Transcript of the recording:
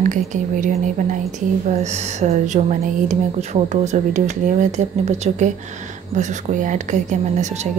करके वीडियो नहीं बनाई थी, बस जो मैंने ईद में कुछ फ़ोटोज़ और वीडियोस लिए हुए थे अपने बच्चों के, बस उसको ऐड करके मैंने सोचा कि।